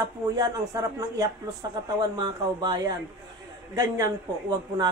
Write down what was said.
Po yan. Ang sarap ng ihaplos sa katawan, mga kaubayan. Ganyan po, huwag po natin.